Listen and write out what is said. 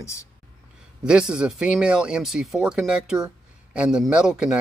This is a female MC4 connector, and the metal connector.